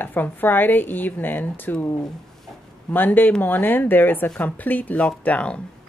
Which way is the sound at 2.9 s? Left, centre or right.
Left.